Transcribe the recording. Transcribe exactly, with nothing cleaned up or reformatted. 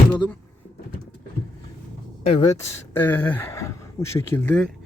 duralım. Evet, ee, bu şekilde.